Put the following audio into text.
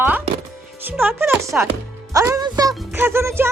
Şimdi arkadaşlar, aranızda kazanacağım.